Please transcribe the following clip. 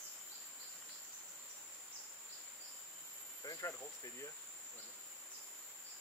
Has anyone tried to hold Stadia?